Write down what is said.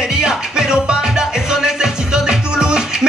Pero para eso necesito de tu luz.